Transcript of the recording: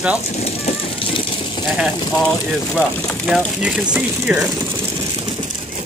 Belt, and all is well. Now you can see here.